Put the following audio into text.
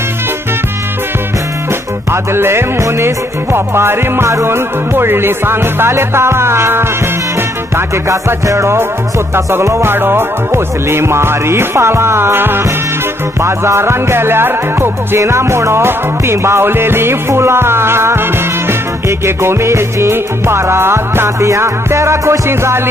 आदले मनीस वपारी मारून व्हडली सांगताले ताळां, टाके कासा चेडो सोदता सगलो वाडो कसली मारी फालां. बाजारान गेल्यार खोपची ना म्हणो ती बावलेली फुलां. एके कोमयेची 12 तांतयां 13 कशी जाली.